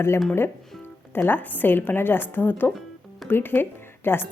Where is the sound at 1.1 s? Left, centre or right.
Left.